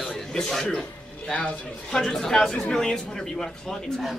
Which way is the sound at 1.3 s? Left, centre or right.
Centre.